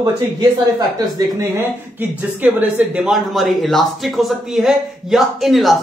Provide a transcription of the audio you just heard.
बच्चे ये सारे फैक्टर्स देखने हैं कि जिसके वजह से डिमांड हमारी इलास्टिक हो सकती है या इनइलास्टिक।